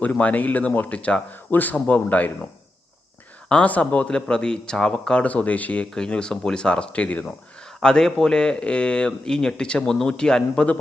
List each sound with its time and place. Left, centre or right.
0.0 s speech: centre
3.5 s speech: centre